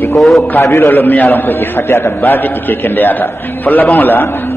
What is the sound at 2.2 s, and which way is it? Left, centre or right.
A man's voice, left.